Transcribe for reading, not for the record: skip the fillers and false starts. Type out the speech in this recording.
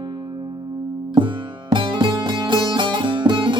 (no speech)